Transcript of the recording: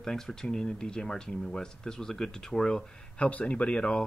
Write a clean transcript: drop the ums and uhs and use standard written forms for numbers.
Thanks for tuning in to DJ Martini Midwest. If this was a good tutorial, helps anybody at all,